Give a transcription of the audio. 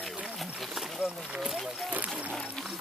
They stood on the road like this.